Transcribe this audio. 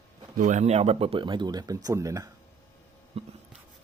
ดูนะครับนี่เอาแบบเปิดๆมาให้ดูเลยเป็นฝุ่นเลยนะ